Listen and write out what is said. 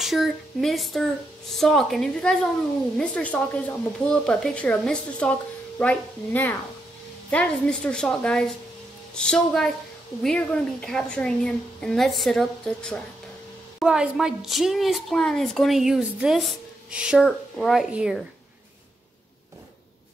Mr. Sock. And if you guys don't know who Mr. Sock is, I'm gonna pull up a picture of Mr. Sock right now. That is Mr. Sock, guys. So guys, we are gonna be capturing him, and let's set up the trap. Guys, my genius plan is gonna use this shirt right here.